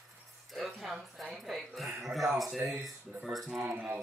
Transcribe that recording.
Still counting the same paper. I got on stage the first time when I was.